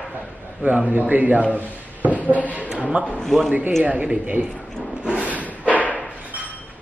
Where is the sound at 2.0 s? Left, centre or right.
Right.